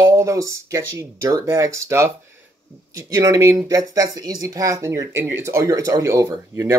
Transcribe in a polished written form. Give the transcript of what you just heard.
All those sketchy dirtbag stuff. You know what I mean? That's the easy path, and it's already over. You're never.